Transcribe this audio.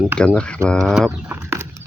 กันนะครับ